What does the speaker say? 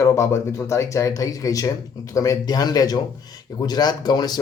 બાબત મિત્રો, તારીખ જાહેર થઈ ગઈ છે, તો તમે ધ્યાન લેજો કે ગુજરાત ગૌણ સેવા.